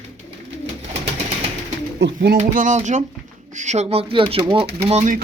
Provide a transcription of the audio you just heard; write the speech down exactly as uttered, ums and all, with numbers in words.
Bak bunu buradan alacağım. Şu çakmaklıyı açacağım. O dumanlıyı.